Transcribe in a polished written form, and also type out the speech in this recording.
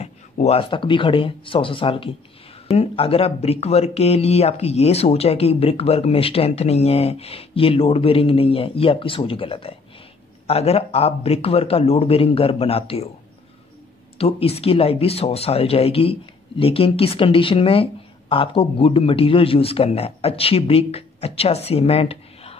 वो आज तक भी खड़े हैं 100-100 साल की। अगर आप ब्रिक वर्क के लिए आपकी ये सोच है कि ब्रिक वर्क में स्ट्रेंथ नहीं है, ये लोड बेयरिंग नहीं है, ये आपकी सोच गलत है। अगर आप ब्रिक वर्क का लोड बेयरिंग घर बनाते हो तो इसकी लाइफ भी 100 साल जाएगी, लेकिन किस कंडीशन में? आपको good material use करना है, अच्छी ब्रिक, अच्छा सीमेंट।